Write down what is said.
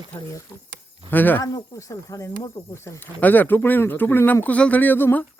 થળી હતું. નાનું કુશલ થળી ને મોટું કુશલ થળી. અચ્છા, ટુપણી નામ કુશલ થળી હતું માં?